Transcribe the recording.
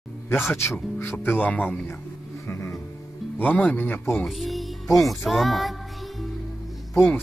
Я хочу, чтобы ты ломал меня. Ломай меня полностью. Полностью ломай. Полностью.